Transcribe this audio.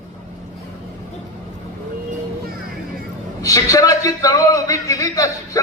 शिक्षणाची चळवळ उभी केली. त्या शिक्षण.